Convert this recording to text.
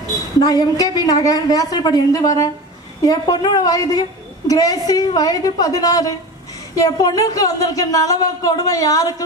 நான் MKB நகர் வியாசர்பாடி இருந்து வரேன். என் பொண்ணோட வயது கிரேசி, வயது 16. என் பொண்ணுக்கு வந்திருக்க நலவை கொடுமை யாருக்கு?